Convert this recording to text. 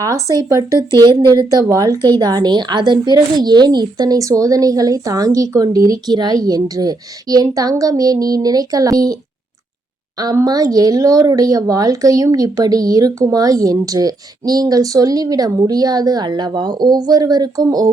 ஆசைப்பட்டு தேர்ந்தெடுத்த வாழ்க்கைதானே, அதன் பிறகு ஏன் இத்தனை சோதனைகளை தாங்கிக் கொண்டிருக்கிறாய் என்று. என் தங்கமே, நீ நினைக்கலாம், அம்மா எல்லோருடைய வாழ்க்கையும் இப்படி இருக்குமா என்று. நீங்கள் சொல்லிவிட முடியாது அல்லவா? ஒவ்வொருவருக்கும்.